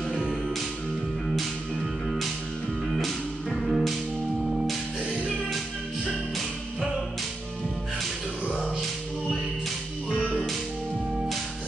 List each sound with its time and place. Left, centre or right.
1.2 s music: centre
2.9 s music: centre
8.5 s music: right